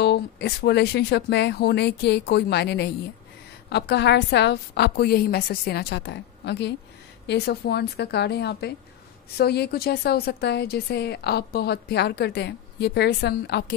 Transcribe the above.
तो इस रिलेशनशिप में होने के कोई मायने नहीं है। आपका हायर सेल्फ आपको यही मैसेज देना चाहता है। Okay, S of wands का कार्ड है यहाँ पे। सो ये कुछ ऐसा हो सकता है जिसे आप बहुत प्यार करते हैं, ये पर्सन आपके।